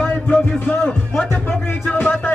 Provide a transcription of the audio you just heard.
Improvisando, mó tempão que a gente não batalha.